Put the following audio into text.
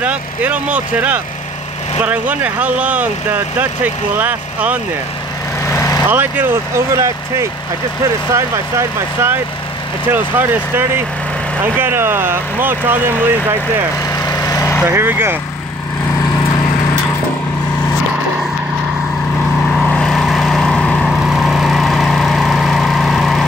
Up, it'll mulch it up, but I wonder how long the duct tape will last on there. All I did was overlap tape. I just put it side by side by side until it's hard and sturdy. I'm gonna mulch all them leaves right there. So here we go.